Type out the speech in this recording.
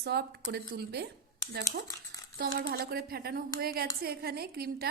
Soft করে তুলবে। দেখো তো আমার ভালো করে ফেটানো হয়ে গেছে এখানে ক্রিমটা।